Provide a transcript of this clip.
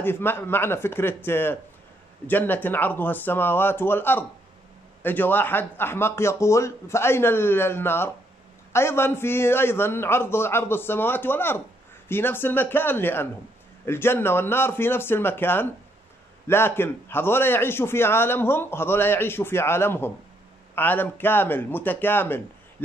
هذه معنى فكرة جنة عرضها السماوات والأرض. اجى واحد أحمق يقول فأين النار؟ أيضا في عرض السماوات والأرض في نفس المكان، لأنهم الجنة والنار في نفس المكان، لكن هذول يعيشوا في عالمهم وهذول يعيشوا في عالمهم، عالم كامل متكامل.